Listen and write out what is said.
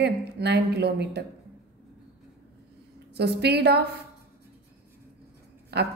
Okay, 9 kilometer. So speed of